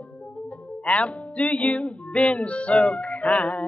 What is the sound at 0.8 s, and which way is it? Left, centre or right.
Music, left.